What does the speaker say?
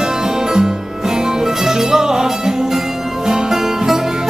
Corpo gelado.